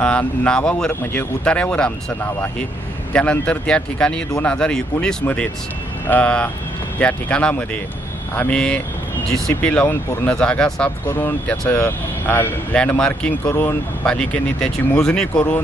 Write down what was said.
नावावर म्हणजे उतार्यावर आमचं नाव आहे. त्यानंतर त्या ठिकाणी 2019मध्येच त्या ठिकाणामध्ये आम्ही JCB लावून पूर्ण जागा साफ करून त्याचं लँडमार्किंग करून पालिकेने त्याची मोजणी करून.